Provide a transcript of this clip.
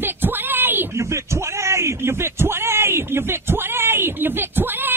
Vic 20! You Vic 20! You Vic 20! You Vic 20! You Vic 20!